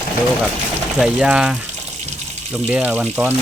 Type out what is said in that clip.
ดูกับใส่ยา ลงเดียววันก่อน